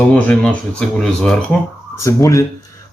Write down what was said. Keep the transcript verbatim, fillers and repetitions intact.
Заложуємо нашу цибулю зверху. Цибулі.